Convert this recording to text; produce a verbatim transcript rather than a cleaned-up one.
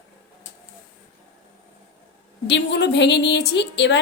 ডিমগুলো ভেঙে নিয়েছি। এবার।